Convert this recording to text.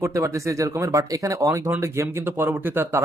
করতে পারতেছি যেরকমের। বাট এখানে অনেক ধরনের গেম কিন্তু পরবর্তীতে তারা